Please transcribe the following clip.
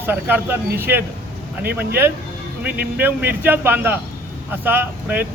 सरकारचा निषेध आणि म्हणजे तुम्ही निंबे मिरच्याच बांधा असा प्रयत्न.